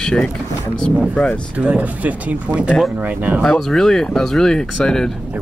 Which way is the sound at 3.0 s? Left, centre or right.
Right.